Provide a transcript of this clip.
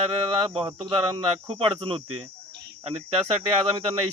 वाहतूकदारांना खूप अडचण होते आणि त्यासाठी आज आम्ही त्यांना.